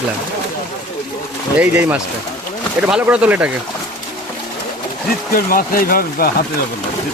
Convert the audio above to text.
এই যে এই মাছটা, এটা ভালো করে তোলে এটাকে। শীতকাল মাছ এইভাবে হাতে যাবে না।